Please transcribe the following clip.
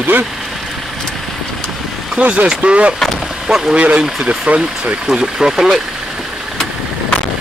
Do. Close this door, work my way around to the front so I close it properly.